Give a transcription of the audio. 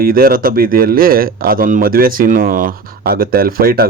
ಇದೇ ರಥ ಬೀದಿಯಲ್ಲಿ ಅದೊಂದು ಮದುವೆ ಸೀನು ಆಗುತ್ತೆ, ಅಲ್ಲಿ ಫೈಟ್.